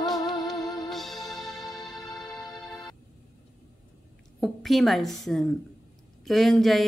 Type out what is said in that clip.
오피 말씀. 여행자의.